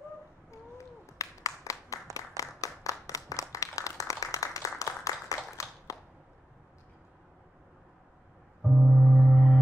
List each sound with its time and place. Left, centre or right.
0.5 s clapping: left
2.1 s a sound: left
8.6 s gong: centre